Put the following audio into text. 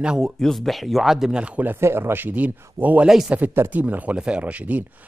يصبح يعد من الخلفاء الراشدين، وهو ليس في الترتيب من الخلفاء الراشدين.